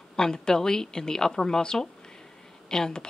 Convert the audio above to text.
on the belly and the upper muzzle, and the